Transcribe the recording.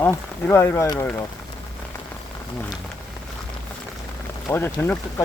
이리와, 이리와, 이리와, 이리와. 어제 저녁 때까지.